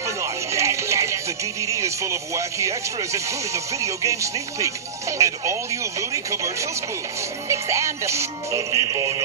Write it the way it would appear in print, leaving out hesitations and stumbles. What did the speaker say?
A notch. The DVD is full of wacky extras, including a video game sneak peek and all new loony commercial spoofs. Six Anvil. The people.